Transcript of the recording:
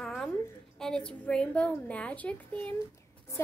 And it's rainbow magic theme.